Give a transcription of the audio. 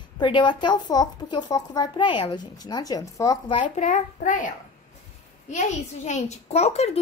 Perdeu até o foco, porque o foco vai pra ela, gente. Não adianta, o foco vai pra ela. E é isso, gente. Qualquer